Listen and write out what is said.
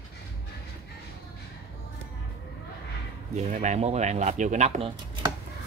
Giờ mấy bạn mốt mấy bạn lợp vô cái nóc nữa.